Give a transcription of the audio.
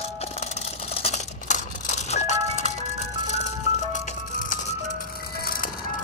(no speech)